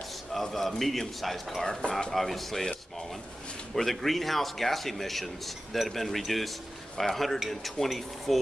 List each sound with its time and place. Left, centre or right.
0.3 s speech: centre
1.8 s speech: centre
2.1 s speech: centre